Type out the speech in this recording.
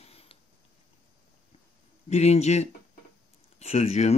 Birinci sözcüğümüz.